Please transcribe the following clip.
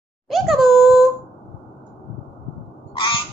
Peekaboo.